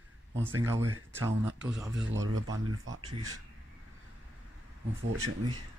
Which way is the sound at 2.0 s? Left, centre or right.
Right.